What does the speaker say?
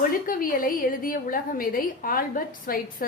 ஒழுக்கவியலை எழுதிய உலக மேதை ஆல்பர்ட் ஸ்வைட்சர்.